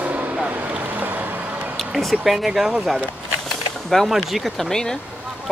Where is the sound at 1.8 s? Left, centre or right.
Centre.